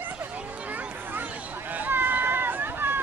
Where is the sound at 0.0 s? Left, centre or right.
Right.